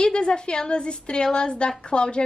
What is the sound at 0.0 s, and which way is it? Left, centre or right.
A woman's voice, left.